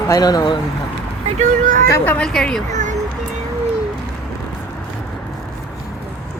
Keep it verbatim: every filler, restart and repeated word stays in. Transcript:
I don't know. I don't know. Come, come, I'll carry you. I'm carry.